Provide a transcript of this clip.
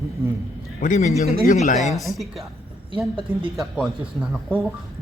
What do you mean, yung lines? Hindi ka, yan, ba't hindi ka conscious na, naku,